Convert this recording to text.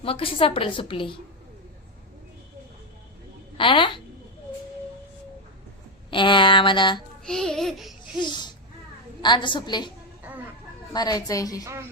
मग कशी सापडेल सुपली? आहे ना? ए म्हणा, आज सुपली भरायचं ही.